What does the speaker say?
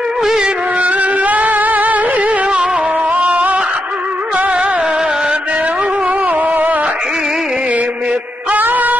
الله الرحمن الرحيم.